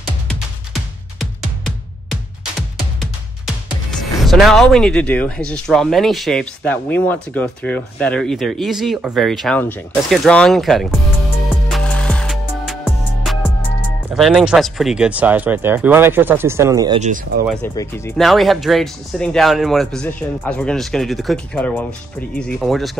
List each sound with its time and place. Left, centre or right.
4.2 s speech: centre
11.7 s music: centre
14.1 s speech: centre
17.0 s speech: right
17.7 s speech: centre